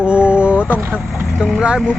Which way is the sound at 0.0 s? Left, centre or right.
Centre.